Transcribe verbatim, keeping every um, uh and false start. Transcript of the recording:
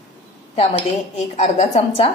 त्यामध्ये एक अर्धा चमचा.